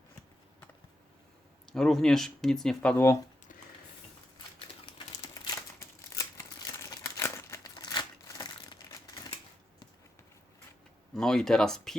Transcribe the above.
Również nic nie wpadło. No i teraz.